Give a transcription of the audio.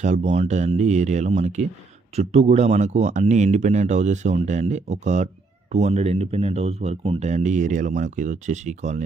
చాలా బాగుంటాయండి ఈ ఏరియాలో. మనకి చుట్టూ కూడా మనకు అన్ని ఇండిపెండెంట్ హౌసెస్ ఉంటాయండి. ఒక 200 ఇండిపెండెంట్ హౌస్ వరకు ఉంటాయండి ఈ ఏరియాలో మనకు. ఇది వచ్చేసి కాలనీ.